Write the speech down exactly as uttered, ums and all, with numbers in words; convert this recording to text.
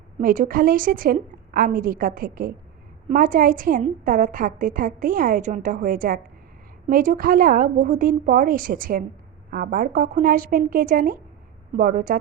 মেজো খালা এসেছেন আমেরিকা থেকে। মা চাইছেন তারা থাকতে থাকতেই আয়োজনটা হয়ে যাক। মেজো খালা বহুদিন পর এসেছেন, আবার কখন আসবেন কে জানে। বড়।